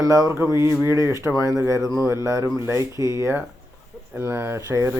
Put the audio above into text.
എല്ലാവർക്കും ഈ വീഡിയോ ഇഷ്ടമായെന്ന് കരുതുന്നു. എല്ലാവരും ലൈക്ക് ചെയ്യുക, ഷെയർ.